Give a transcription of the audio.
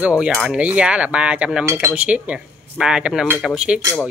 Cái bộ giò này lấy giá là 350k bao ship nha, 350k bao ship cái bộ.